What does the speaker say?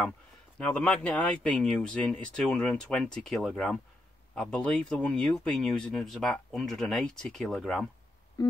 Now the magnet I've been using is 220 kilogram. I believe the one you've been using is about 180 kilogram.